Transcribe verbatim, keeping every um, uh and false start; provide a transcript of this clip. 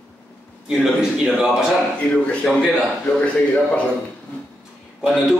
Y lo que, y lo que va a pasar. Y lo que, que aún queda. Lo que seguirá pasando. Cuando tú